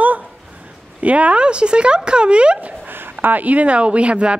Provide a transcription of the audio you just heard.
Yeah, she's like, I'm coming. Even though we have that